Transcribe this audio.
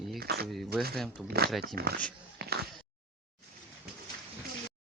І якщо і виграємо, то буде третій матч.